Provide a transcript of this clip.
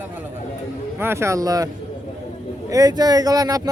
মাশাআল্লাহ। এই যে এগুলা আপনার।